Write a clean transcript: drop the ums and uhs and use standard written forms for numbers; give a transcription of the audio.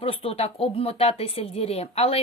Просто так обмотати сельдереєм. Але